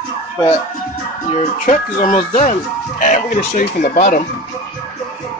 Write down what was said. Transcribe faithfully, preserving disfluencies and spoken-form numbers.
But your truck is almost done. And we're gonna show you from the bottom.